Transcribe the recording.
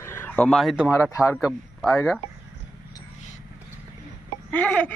और माही, तुम्हारा थार कब आएगा?